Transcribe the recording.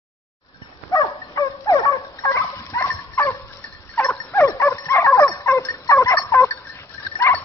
(no speech)